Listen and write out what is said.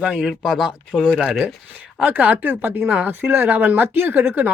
தான் இருப்பதா சொல்லுகிறாரு. அதுக்கு அடுத்தது பார்த்திங்கன்னா, சிலர் அவன் மத்திய கிழக்கு.